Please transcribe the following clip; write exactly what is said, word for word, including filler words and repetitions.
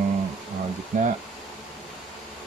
Uh, gitna.